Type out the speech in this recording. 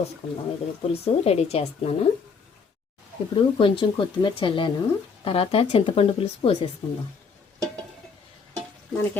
పోసుకుందాం. ఇది పులుసు రెడీ చేస్తున్నాను. ఇప్పుడు కొంచెం కొత్తిమీర చల్లాను. తర్వాత చింతపండు పులుసు పోసేసుకుందాం. మనకి.